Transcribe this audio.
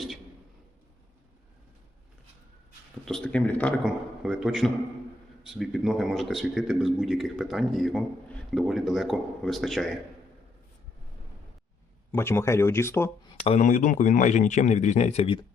Тобто з таким ліхтариком ви точно собі під ноги можете світити без будь-яких питань, і його доволі далеко вистачає. Бачимо Helio G100, але, на мою думку, він майже нічим не відрізняється від